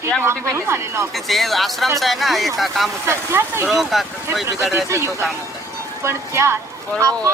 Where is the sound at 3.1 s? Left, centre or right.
Right.